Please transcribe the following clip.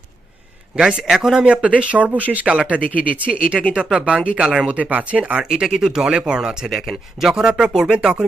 Guys, এখন আমি আপনাদের সর্বশেষ কালারটা দেখিয়ে দিচ্ছি। এটা কিন্তু আপনারা বাঙ্গি কালারের মধ্যে পাচ্ছেন, আর এটা কিন্তু ডলে পরানো আছে। দেখেন, যখন আপনারা পরবেন তখন।